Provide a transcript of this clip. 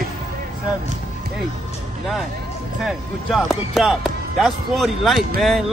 7, 8, 9, 10. Good job, good job. That's 40 light, man.